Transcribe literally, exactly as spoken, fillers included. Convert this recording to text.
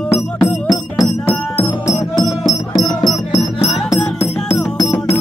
Mũndũ gũkena.